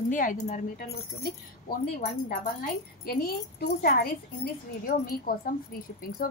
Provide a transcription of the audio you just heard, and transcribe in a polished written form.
5.5 మీటర్లు వస్తుంది. Only 199. Any two sarees in this video మీకోసం free shipping. So.